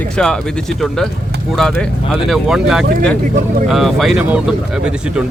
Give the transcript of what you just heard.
ശിക്ഷ വിധിച്ചിട്ടുണ്ട്. കൂടാതെ അതിന് 1 ലാഖിന്റെ ഫൈൻ എമൗണ്ടും വിധിച്ചിട്ടുണ്ട്.